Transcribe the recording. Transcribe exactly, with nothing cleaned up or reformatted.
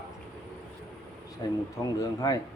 ใส่หมุดทองเหลืองให้